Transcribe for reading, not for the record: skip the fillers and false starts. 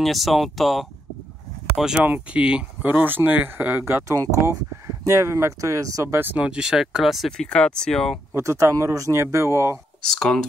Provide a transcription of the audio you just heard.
Nie są to poziomki różnych gatunków. Nie wiem, jak to jest z obecną dzisiaj klasyfikacją, bo to tam różnie było. Skąd